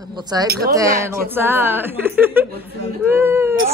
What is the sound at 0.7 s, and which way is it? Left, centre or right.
A woman's voice, centre.